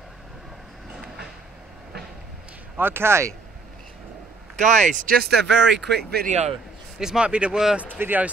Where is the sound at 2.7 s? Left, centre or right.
Right.